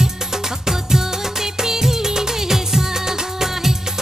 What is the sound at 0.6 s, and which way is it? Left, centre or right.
Music of bollywood, centre.